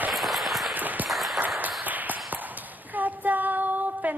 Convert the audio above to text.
ข้าเจ้าเป๋